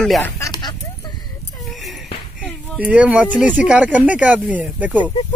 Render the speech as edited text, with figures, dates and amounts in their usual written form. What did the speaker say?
लिया। ये मछली शिकार करने का आदमी है, देखो।